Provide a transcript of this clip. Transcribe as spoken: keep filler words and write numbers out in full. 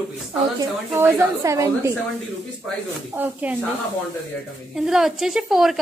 Okay, thousand seventy. Seventy rupees price ఉంది. Okay అండి. చాలా బాగుంటది ఐటమ్ ఇది. ఇందులో వచ్చేసి ఫోర్.